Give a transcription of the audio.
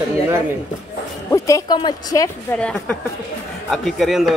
Terminarme. Usted es como el chef, ¿verdad? Aquí queriendo.